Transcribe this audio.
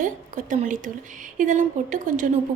கொத்தமல்லி தூள் இதெல்லாம் போட்டு கொஞ்சோண்டு உப்பு.